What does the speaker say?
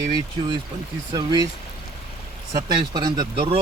23, 24, 25, 26, 27 पर्यंत दररोज.